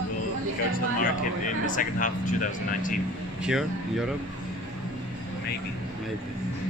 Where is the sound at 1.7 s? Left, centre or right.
Left.